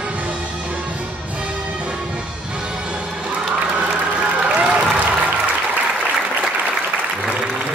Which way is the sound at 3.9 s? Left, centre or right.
Right.